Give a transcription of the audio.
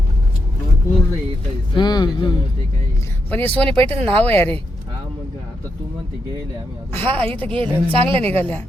भरपूर आहे इथं सगळं, त्याच्यामुळे ते काही. पण हे सोनी पैठणीचं नाव आहे अरे. हा, मग आता तू म्हणते गेले आम्ही अजून. हा, इथं गेले, चांगल्या निघाल्या.